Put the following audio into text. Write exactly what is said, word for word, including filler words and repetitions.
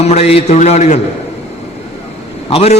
നമ്മുടെ ഈ തൊഴിലാളികൾ അവർ.